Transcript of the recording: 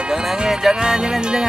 Jangan nangis, jangan, jangan, jangan.